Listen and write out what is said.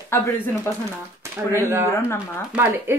Ah, pero eso no pasa nada. Con el libro nada más. Vale.